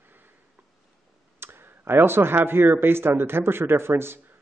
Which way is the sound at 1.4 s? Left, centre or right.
Right.